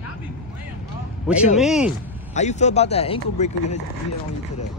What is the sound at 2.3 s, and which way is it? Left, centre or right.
Speech, left.